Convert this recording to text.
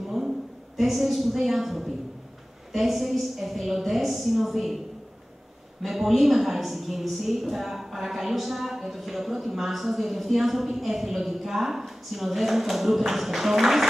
Τέσσερις σπουδαίοι άνθρωποι, τέσσερις εθελοντές συνοδοί. Με πολύ μεγάλη συγκίνηση θα παρακαλούσα για το χειροκρότημά σας, διότι αυτοί οι άνθρωποι εθελοντικά συνοδεύουν τον γκρουπ των επισκεπτών μας.